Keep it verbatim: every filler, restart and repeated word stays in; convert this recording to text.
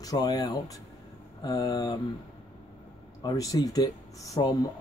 Try out. Um, I received it from